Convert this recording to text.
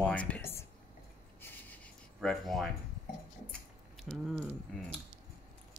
Wine. Piss. Red wine.